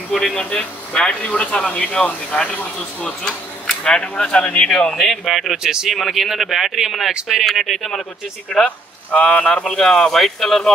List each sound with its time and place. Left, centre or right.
0.1 s speech: centre
0.5 s speech: left
3.0 s speech: left
5.1 s speech: centre
5.6 s speech: centre
5.9 s speech: centre
8.6 s speech: left; by 10.7 s centre